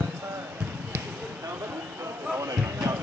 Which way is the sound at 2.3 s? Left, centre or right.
Right.